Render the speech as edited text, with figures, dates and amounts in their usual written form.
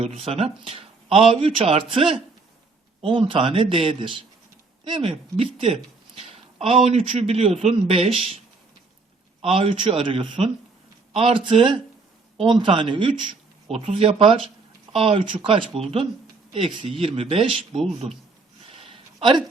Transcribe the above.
Sana. A3 artı 10 tane D'dir. Değil mi? Bitti. A13'ü biliyorsun 5. A3'ü arıyorsun. Artı 10 tane 3 30 yapar. A3'ü kaç buldun? Eksi 25 buldun.